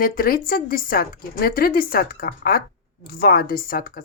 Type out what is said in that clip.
Не 30 десятків, не 3 десятка, а 2 десятка.